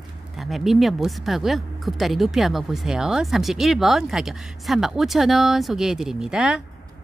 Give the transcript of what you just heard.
다음에 밑면 모습하고요. 굽다리 높이 한번 보세요. 31번 가격 35,000원 소개해드립니다.